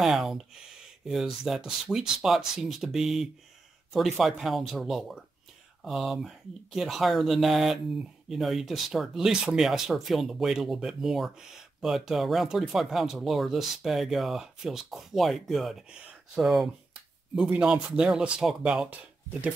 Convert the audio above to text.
Found is that the sweet spot seems to be 35 pounds or lower. You get higher than that, and you know, you just start, at least for me, I start feeling the weight a little bit more. But around 35 pounds or lower, this bag feels quite good. So moving on from there, let's talk about the different.